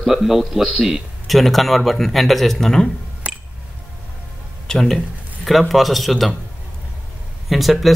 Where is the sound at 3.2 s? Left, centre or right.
Right.